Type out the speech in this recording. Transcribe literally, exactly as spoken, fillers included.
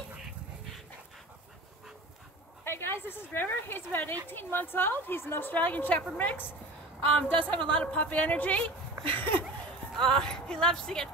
Hey guys, this is River. He's about eighteen months old. He's an Australian Shepherd mix. Um, does have a lot of puppy energy. uh, he loves to get